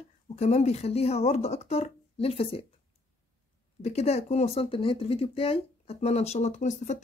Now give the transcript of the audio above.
وكمان بيخليها عرضة أكتر للفساد. بكده أكون وصلت لنهاية الفيديو بتاعي، أتمنى ان شاء الله تكونوا استفدتوا.